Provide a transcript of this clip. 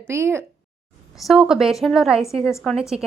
So ఒక బేషన్లో rice తీసేసుకోండి, chicken.